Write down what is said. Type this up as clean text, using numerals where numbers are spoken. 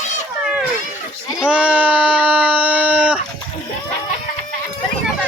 Ah!